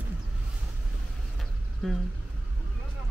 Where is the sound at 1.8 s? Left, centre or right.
Centre.